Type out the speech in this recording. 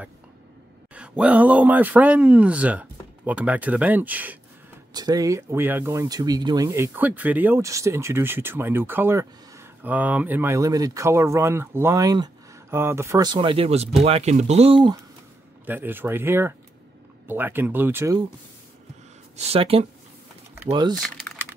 Well, hello, my friends. Welcome back to the bench. Today we are going to be doing a quick video just to introduce you to my new color in my limited color run line. The first one I did was black and blue. That is right here. Black and blue too. Second was